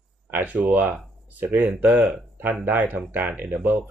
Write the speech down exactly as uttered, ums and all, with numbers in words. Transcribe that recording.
Azure Security Center ท่านได้ทำการ enable.